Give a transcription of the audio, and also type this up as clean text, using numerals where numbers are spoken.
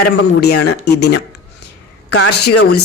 ആരംഭം കൂടിയാണ് ഈ ദിനം. കാർഷിക.